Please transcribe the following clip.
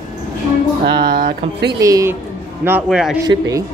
Completely not where I should be.